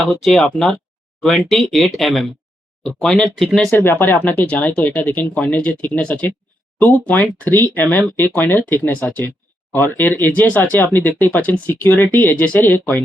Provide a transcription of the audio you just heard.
হচ্ছে আপনার 28 mm। তো কয়েনের থিকনেসের ব্যাপারে আপনাকে জানাই, তো এটা দেখেন কয়েনের যে থিকনেস আছে 2.3 mm এই কয়েনের থিকনেস আছে। আর এর এজেস আছে আপনি দেখতেই পাচ্ছেন সিকিউরিটি এজেসের এই কয়েন।